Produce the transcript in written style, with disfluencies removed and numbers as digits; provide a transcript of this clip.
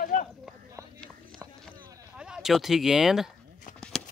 चौथी गेंद।